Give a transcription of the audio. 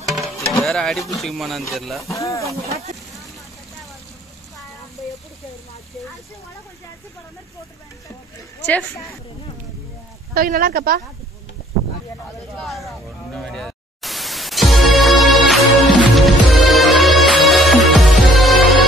இது வேற அடி பிடிச்சிக்குமானான்னு தெரியல. செஃப் நல்லா இருக்கப்பா. ஒன்றும் கிடையாது.